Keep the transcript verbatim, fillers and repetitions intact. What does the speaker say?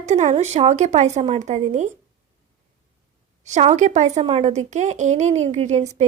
ಇವತ್ತು ನಾನು ಶಾವಿಗೆ ಪಾಯಸ ಮಾಡ್ತಾಯಿದ್ದೀನಿ. ಶಾವಿಗೆ ಪಾಯಸ ಮಾಡೋದಕ್ಕೆ ಏನೇನು ಇಂಗ್ರೀಡಿಯೆಂಟ್ಸ್ ಬೇಕು?